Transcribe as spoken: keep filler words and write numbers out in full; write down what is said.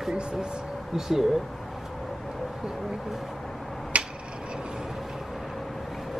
Creases. You see it, right? Yeah, right here.